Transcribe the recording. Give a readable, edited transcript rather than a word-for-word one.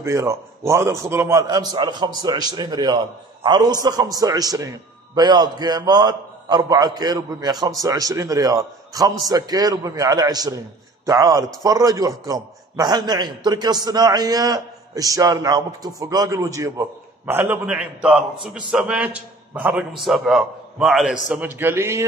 كبيرة. وهذا الخضرة مال أمس على 25 ريال، عروسه 25، بياض قيمات 4 كيلو ب 125 ريال، 5 كيلو ب 100 على 20. تعال تفرج واحكم. محل نعيم تركيا الصناعية، الشارع العام، اكتب في جوجل وجيبه. محل أبو نعيم تعال سوق السمك، محل رقم 7. ما عليه السمك قليل.